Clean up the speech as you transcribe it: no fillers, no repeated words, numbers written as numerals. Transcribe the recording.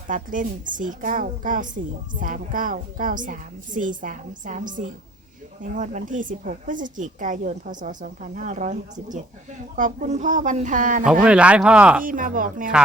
ตัดเล่น 49 94 39 93 43 34 ในงวดวันที่ 16 พฤศจิกายน พศ 2567 ขอบคุณพ่อบันทานะ ขอบคุณหลายๆพ่อ ที่มาบอกแนว